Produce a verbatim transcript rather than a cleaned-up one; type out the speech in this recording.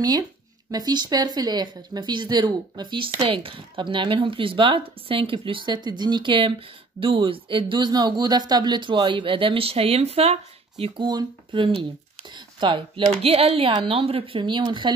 مفيش pair في الآخر، مفيش zéro، مفيش خمسة. طب نعملهم plus بعض، خمسة plus سبعة تديني كام؟ اتناشر. ال douze موجودة في table ثلاثة، يبقى ده مش هينفع يكون premier. طيب لو جه قال لي عن nombre premier ونخلي.